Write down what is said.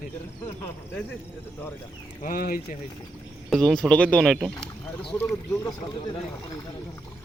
হ্যাঁ, হয়েছে হয়েছে। জুম ছোট করে দেবো না একটু।